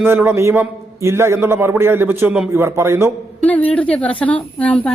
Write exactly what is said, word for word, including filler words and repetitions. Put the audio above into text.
ുള്ള നിയമം ഇല്ല എന്നുള്ള മറുപടിയായി ലഭിച്ചുവെന്നും ഇവർ പറയുന്നു. വീട് പ്രശ്നം.